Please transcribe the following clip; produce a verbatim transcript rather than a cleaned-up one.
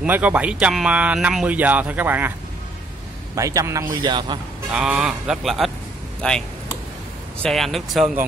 Mới có bảy trăm năm mươi giờ thôi các bạn à, bảy trăm năm mươi giờ thôi. Đó, rất là ít. Đây, xe nước sơn còn.